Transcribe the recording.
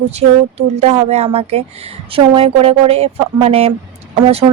গুছিয়েও তুলতে হবে আমাকে সময় করে করে, মানে আমার।